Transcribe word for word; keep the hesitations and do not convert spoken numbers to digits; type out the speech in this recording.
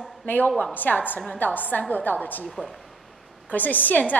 没有往下沉沦到三恶道的机会。可是现在。